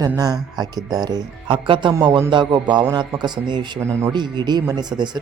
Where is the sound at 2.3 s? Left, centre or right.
Right.